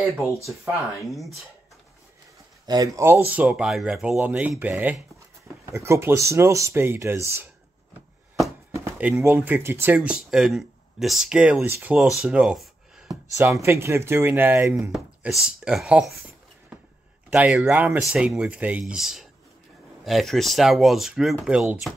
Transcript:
Able to find, also by Revell on eBay, a couple of Snowspeeders in 152, and the scale is close enough. So I'm thinking of doing a Hoth diorama scene with these for a Star Wars group build.